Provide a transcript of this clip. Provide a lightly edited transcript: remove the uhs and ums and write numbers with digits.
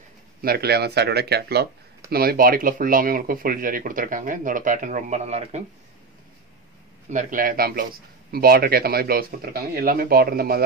இந்த இருக்கு இல்லையா அந்த சாரியோட கேட்லாக். இந்த மாதிரி பாடிக்குள்ளே ஃபுல்லாமே உங்களுக்கு ஃபுல் ஜரி கொடுத்துருக்காங்க. இதோட பேட்டர்ன் ரொம்ப நல்லாயிருக்கு. இந்த இருக்கு இல்லையா, இதான் ப்ளவுஸ். பார்டருக்கு ஏற்ற மாதிரி ப்ளவுஸ் கொடுத்துருக்காங்க. எல்லாமே பார்டர் இந்த மாதிரி.